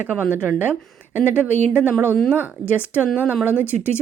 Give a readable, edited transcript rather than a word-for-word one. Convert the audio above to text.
ഒക്കെ വന്നിട്ടുണ്ട്. എന്നിട്ട് വീണ്ടും നമ്മളൊന്ന് ജസ്റ്റ് ഒന്ന് നമ്മളൊന്ന് ചുറ്റിച്ച്.